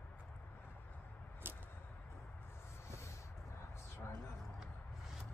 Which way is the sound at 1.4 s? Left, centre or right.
Right.